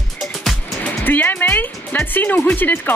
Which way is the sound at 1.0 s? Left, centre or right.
Left.